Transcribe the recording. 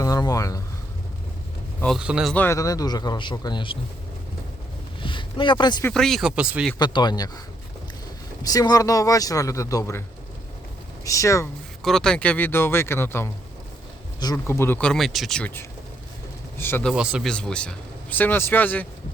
Нормально. А от хто не знає, то не дуже хорошо, звісно. Ну, я, в принципі, приїхав по своїх питаннях. Всім гарного вечора, люди добрі. Ще коротеньке відео викину там. Жульку буду кормити чуть-чуть. Ще до вас обізвуся. Всім на связі.